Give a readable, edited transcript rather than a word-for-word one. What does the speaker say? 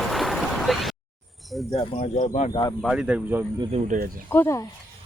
ওই দেখ, জল বাড়ি দেখবি, জল যেতে উঠে গেছে। কোথায়?